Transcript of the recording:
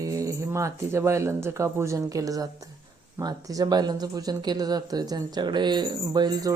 हे मातीच्या बैलांचं का पूजन केलं जातं? मातीच्या बैलांचं पूजन केलं जातं ज्यांच्याकडे बैलजोड.